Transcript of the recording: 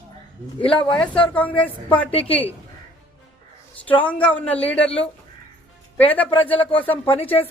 ఇలా వైఎస్ఆర్ కాంగ్రెస్ పార్టీకి స్ట్రాంగ్గా ఉన్న లీడర్లు, పేద ప్రజల కోసం పనిచేసే.